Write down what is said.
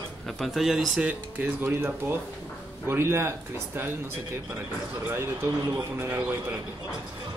La pantalla dice que es GorillaPod, Gorilla Cristal, no sé qué, para que no se raye. De todo modo le voy a poner algo ahí para que.